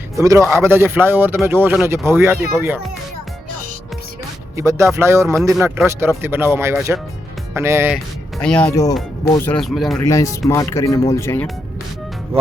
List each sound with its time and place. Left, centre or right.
0.2 s speech: centre
4.5 s speech: centre
8.4 s speech: centre
12.3 s music: centre